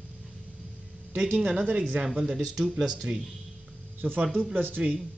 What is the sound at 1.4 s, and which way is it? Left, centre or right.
Speech, right.